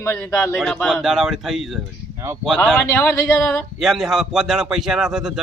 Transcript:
Emergency તાર લઈને વળી 5 દાડા વળી થઈ જાય વળી. હા, 5 દાડા. હવાની હવાર થઈ જતા હતા. એમ નહીં, હવે 5 દાડા પૈસા ના થાય તો.